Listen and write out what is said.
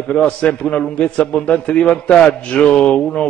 Però ha sempre una lunghezza abbondante di vantaggio, 1.